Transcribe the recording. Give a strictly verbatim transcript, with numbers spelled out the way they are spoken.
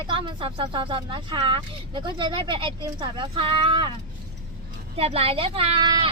แล้วก็เอามาสับสับสับสับนะคะ แล้วก็จะได้เป็นไอติมสับแล้วค่ะ แซ่บหลายเด้อค่ะ